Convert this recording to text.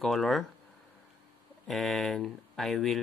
Color, and I will